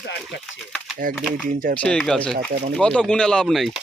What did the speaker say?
1 2 3 4 5 ঠিক আছে, 7 8 অনেক। কত গুণে লাভ নেই।